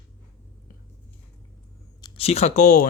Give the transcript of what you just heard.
ชิคาโก